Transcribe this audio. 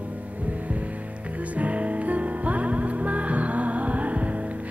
'Cause at the bottom of my heart.